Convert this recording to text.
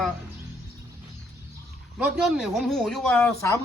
รถยนต์นี่ผมหูอยู่ว่าสาม